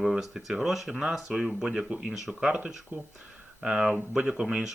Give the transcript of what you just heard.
Вивести ці гроші на свою будь-яку іншу карточку в будь-якому іншому.